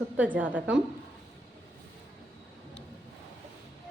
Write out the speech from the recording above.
சுத்த ஜாதகம்.